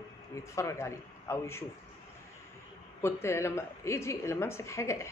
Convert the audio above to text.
ويتفرج عليه أو يشوفه. كنت لما ايدي لما امسك حاجة.